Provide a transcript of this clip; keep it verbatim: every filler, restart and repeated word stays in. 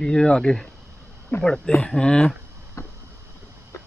ये आगे बढ़ते हैं।